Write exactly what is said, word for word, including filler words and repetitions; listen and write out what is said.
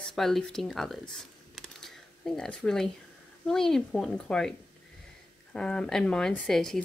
By lifting others. I think that's really, really an important quote, um, and mindset is.